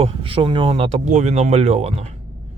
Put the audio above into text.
Що в нього на таблові намальовано.